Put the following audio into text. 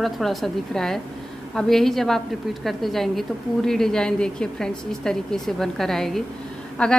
थोड़ा थोड़ा सा दिख रहा है। अब यही जब आप रिपीट करते जाएंगे तो पूरी डिज़ाइन देखिए फ्रेंड्स इस तरीके से बनकर आएगी। अगर